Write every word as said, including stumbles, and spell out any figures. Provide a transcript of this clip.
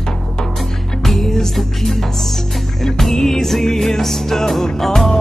Is the kiss an easiest of all?